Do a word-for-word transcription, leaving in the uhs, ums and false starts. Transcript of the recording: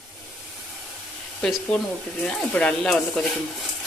இப்போ ஸ்பூன் விட்டுட்டிங்கன்னா இப்போ நல்லா வந்து கொதிக்கும்.